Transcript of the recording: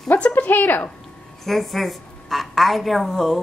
What's a potato? This is Idaho.